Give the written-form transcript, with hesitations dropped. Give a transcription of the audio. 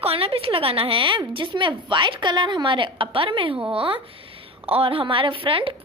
Corner piece लगाना है जिसमें वाइट कलर हमारे अपर में हो और हमारे फ्रंट।